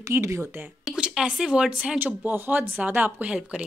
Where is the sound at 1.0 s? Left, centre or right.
Centre.